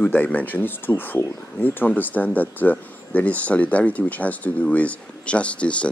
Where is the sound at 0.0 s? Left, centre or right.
Left.